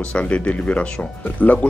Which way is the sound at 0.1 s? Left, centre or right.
Left.